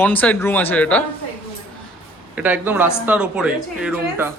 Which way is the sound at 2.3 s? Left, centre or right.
Centre.